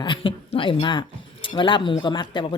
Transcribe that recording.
น้องเอ็มมาว่าลาบหมูก็มักแต่ว่าเพิ่น